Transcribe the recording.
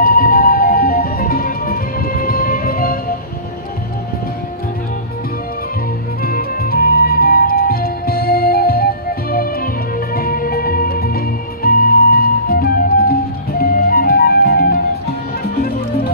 (no speech)